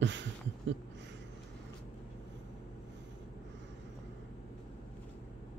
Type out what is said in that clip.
(no speech)